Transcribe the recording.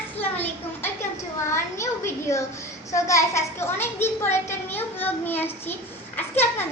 আসসালামু আলাইকুম, welcome to our new video. So guys, আজকে অনেক দিন পর একটা নিউ ব্লগ নিয়ে আসছি। আজকে আপনাদের